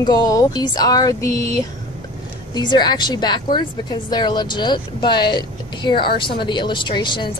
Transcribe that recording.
Goal. These are actually backwards because they're legit, but here are some of the illustrations.